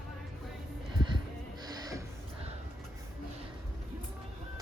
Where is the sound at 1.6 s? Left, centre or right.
Centre.